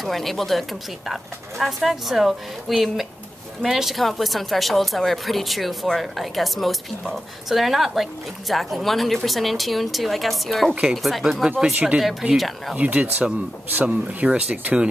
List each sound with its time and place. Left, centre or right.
0.0 s speech: centre
12.7 s speech: right